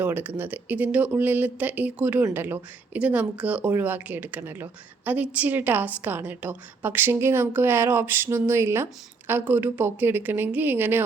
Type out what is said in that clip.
കൊടുക്കുന്നത്. ഇതിന്റെ ഉള്ളിലത്തെ ഈ കുരു ഉണ്ടല്ലോ, ഇത് നമുക്ക് ഒഴിവാക്കിയെടുക്കണമല്ലോ. അത് ഇച്ചിരി ടാസ്ക്കാണ് കേട്ടോ. പക്ഷെങ്കിൽ നമുക്ക് വേറെ ഓപ്ഷനൊന്നും ഇല്ല. ആ കുരു പൊക്കിയെടുക്കണമെങ്കിൽ ഇങ്ങനെ.